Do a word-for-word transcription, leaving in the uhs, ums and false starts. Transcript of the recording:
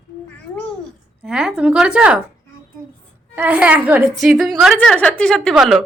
হ্যাঁ, তুমি করেছো? হ্যাঁ, করেছি। তুমি করেছো? সত্যি সত্যি বলো।